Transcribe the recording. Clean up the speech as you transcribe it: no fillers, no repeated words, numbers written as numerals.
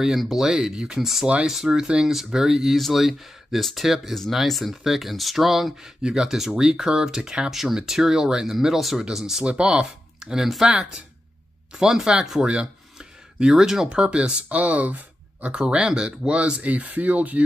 Blade. You can slice through things very easily. This tip is nice and thick and strong. You've got this recurve to capture material right in the middle so it doesn't slip off. And in fact, fun fact for you, the original purpose of a Kerambit was a field